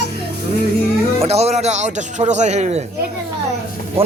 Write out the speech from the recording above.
ওটা হবে না, ওটা ছোটো সাইজ হবে। এটা লয়।